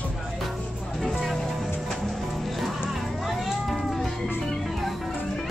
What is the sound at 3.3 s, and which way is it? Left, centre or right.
Music, centre.